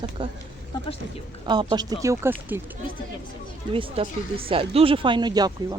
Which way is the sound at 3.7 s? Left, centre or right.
Right.